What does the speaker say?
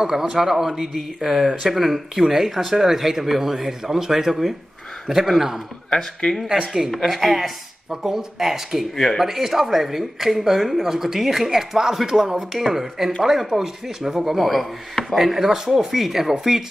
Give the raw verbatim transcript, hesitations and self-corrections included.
Ook aan, want ze hadden al die, die eh, ze hebben een Q en A, gaan ze, het heet dan bij ons heet het anders, hoe heet het ook weer? Dat heeft een naam. S-King? S-King. S-King. S. Van komt S-King. Ja, ja. Maar de eerste aflevering ging bij hun, dat was een kwartier, ging echt twaalf minuten lang over King Alert. En alleen maar positivisme, dat vond ik wel mooi. Oh, en, en dat was voor Feed. En voor Feed.